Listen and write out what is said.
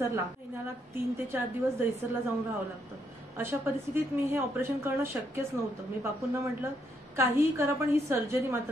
महिन्याला 3 ते 4 दिवस दहिसरला जाऊन राहावं लागतं. अशा परिस्थितीत मी हे ऑपरेशन करणं शक्यच नव्हतं. मी बापूंना म्हटलं, काहीही करा पण ही सर्जरी मात्र.